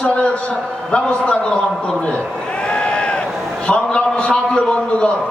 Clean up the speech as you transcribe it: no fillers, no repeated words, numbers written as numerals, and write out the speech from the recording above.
ব্যবস্থা গ্রহণ করবে। সংগ্রামী সাথী বন্ধুগণ।